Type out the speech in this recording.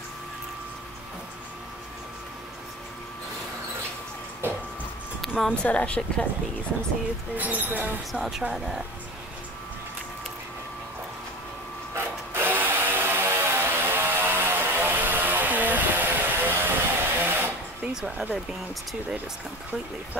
Mom said I should cut these and see if they regrow, so I'll try that. Yeah. These were other beans too. They just completely fell.